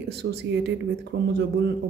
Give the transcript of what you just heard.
Associated with chromosomal.